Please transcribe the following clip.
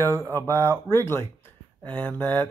About Wrigley, and that